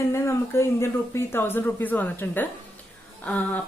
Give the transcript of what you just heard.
തന്നെ നമുക്ക് Indian rupee 1000 rupees വന്നിട്ടുണ്ട്.